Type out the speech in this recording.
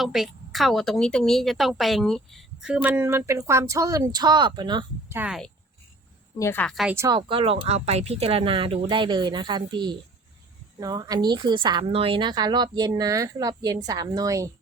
ต้องไปเข้ากับตรงนี้ตรงนี้จะต้องไปอย่างนี้ คือมันเป็นความชื่นชอบอะเนาะใช่ เนี่ยค่ะ ใครชอบก็ลองเอาไปพิจารณาดูได้เลยนะคะพี่ เนาะอันนี้คือสามนอยนะคะ รอบเย็นนะ รอบเย็นสามนอย